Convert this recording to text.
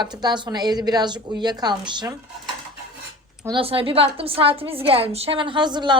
Yaptıktan sonra evde birazcık uyuyakalmışım. Ondan sonra bir baktım saatimiz gelmiş. Hemen hazırlandım.